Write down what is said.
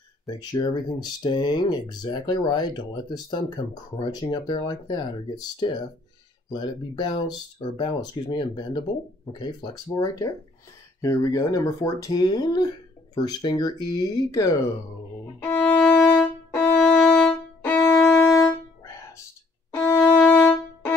Make sure everything's staying exactly right. Don't let this thumb come crunching up there like that or get stiff. Let it be balanced, or balanced, excuse me, and bendable. Okay, flexible right there. Here we go, number 14. First finger E, go. Rest.